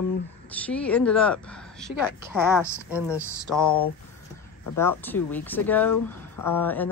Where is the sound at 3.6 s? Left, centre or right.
Left.